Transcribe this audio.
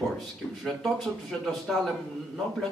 Polskim, że to, co że dostałem Nobla,